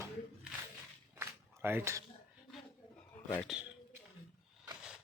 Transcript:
Right.